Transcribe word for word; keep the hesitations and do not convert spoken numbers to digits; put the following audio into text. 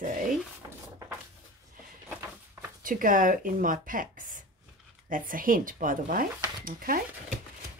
To go in my packs. That's a hint, by the way. Okay.